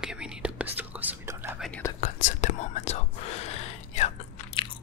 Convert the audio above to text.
Okay, we need a pistol because we don't have any other guns at the moment, so yeah.